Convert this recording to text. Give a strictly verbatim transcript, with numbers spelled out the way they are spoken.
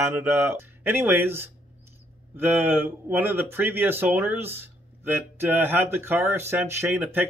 Canada. Anyways, the one of the previous owners that uh, had the car sent Shane a picture.